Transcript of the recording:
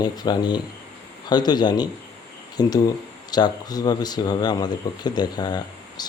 অনেক প্রাণী হয়তো জানি, কিন্তু চাক্ষুষভাবে সেভাবে আমাদের পক্ষে দেখা।